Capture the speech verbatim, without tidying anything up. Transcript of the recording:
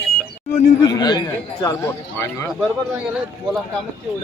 चाल बोल. बरोबर सांगेल, बोला काम.